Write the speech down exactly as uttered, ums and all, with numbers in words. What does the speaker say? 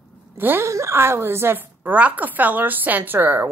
Then I was at Rockefeller Center.